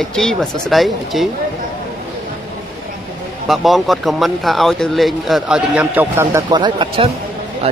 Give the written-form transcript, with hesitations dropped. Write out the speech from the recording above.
ជីបាទសួស្តីជីបាទបងគាត់ខមមិនថាឲ្យទៅលេងឲ្យទៅញ៉ាំចុកតាំងតែគាត់ហើយបាត់ឆឹង។